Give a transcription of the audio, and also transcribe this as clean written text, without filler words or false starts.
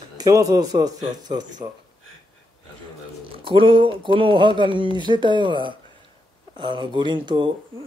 そうそうそうそうそうそう。このお墓に似せたような五輪塔。